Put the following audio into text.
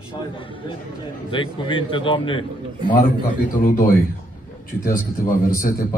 Dă-i cuvinte, Doamne! Marcu, capitolul 2. Citesc câteva versete.